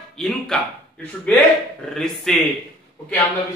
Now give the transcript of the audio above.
income, it should be receipt. Okay, on the.